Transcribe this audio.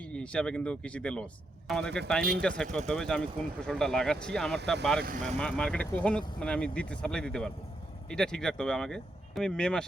হিসাবে কিন্তু কৃষিতে লস। আমাদেরকে টাইমিংটা সেট করতে হবে যে আমি কোন ফসলটা লাগাচ্ছি, আমারটা মার্কেটে কখনো মানে আমি সাপ্লাই দিতে পারবো, এটা ঠিক রাখতে হবে আমাকে। আমি মে মাসে।